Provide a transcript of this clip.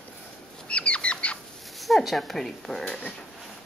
Such a pretty bird.